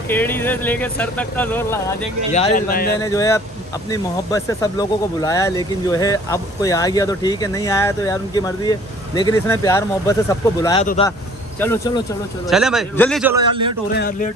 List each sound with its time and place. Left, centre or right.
0.1 s speech: centre
2.3 s speech: left
3.0 s speech: centre
13.5 s a man's voice: centre